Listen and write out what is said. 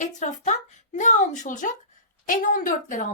Etraftan ne almış olacak? N14'leri.